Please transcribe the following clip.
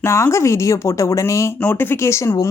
நாங்கள் வீடியோ போட்ட உடனே நோட்டிஃபிகேஷன்.